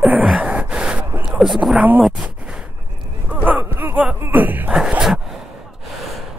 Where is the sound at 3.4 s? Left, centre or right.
Right.